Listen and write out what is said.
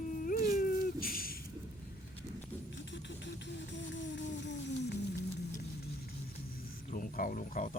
ลงเขาลงเขาต่อ